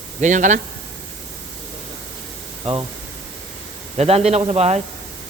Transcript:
Ganyan ka na? Oo. Dadaan din ako sa bahay.